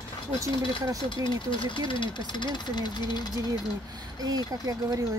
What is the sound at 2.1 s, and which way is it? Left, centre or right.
Speech, left.